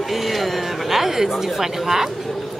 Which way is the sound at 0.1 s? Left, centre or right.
Centre.